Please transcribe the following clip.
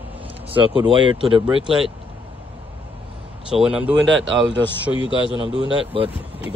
So I could wire to the brake light. So when I'm doing that, I'll just show you guys when I'm doing that, but you